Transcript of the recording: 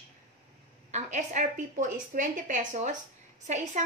Ang SRP po is 20 pesos. Sa isang